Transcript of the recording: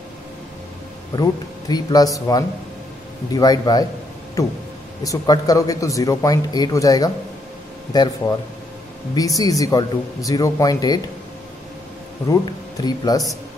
Root 3 plus 1 divide by 2. इसको cut करोगे तो 0.8 हो जाएगा। Therefore BC is equal to 0.8 root 3 plus.